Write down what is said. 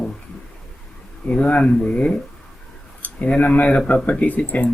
Okay, இது வந்து இதை நம்ம இதில் ப்ராப்பர்ட்டிஸை சேஞ்ச்.